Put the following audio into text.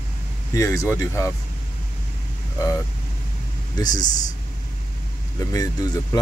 Here is what you have. This is, let me do the plan.